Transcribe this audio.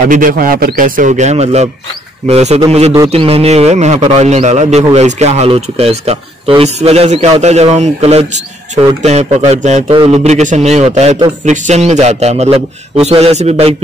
अभी देखो यहाँ पर कैसे हो गया है, मतलब वैसे तो मुझे 2-3 महीने हुए मैं यहाँ पर ऑयल नहीं डाला। देखो गाइस क्या हाल हो चुका है इसका। तो इस वजह से क्या होता है, जब हम क्लच छोड़ते हैं पकड़ते हैं तो लुब्रिकेशन नहीं होता है, तो फ्रिक्शन में जाता है, मतलब उस वजह से भी बाइक।